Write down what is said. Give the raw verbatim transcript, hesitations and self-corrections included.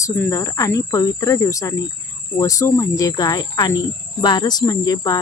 सुंदर आणि पवित्र दिवसाने. वसू म्हणजे गाय आणि बारस म्हणजे बार.